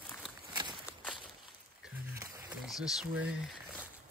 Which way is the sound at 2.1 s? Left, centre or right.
Centre.